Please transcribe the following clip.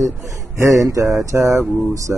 Entathakusa.